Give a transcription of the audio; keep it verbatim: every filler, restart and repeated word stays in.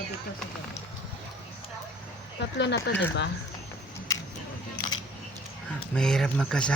Dito sa gabi. Tatlo na to, di ba? Mahirap magkasama.